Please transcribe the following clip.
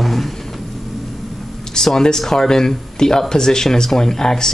So on this carbon, the up position is going